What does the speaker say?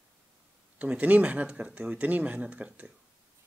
तुम इतनी मेहनत करते हो, इतनी मेहनत करते हो।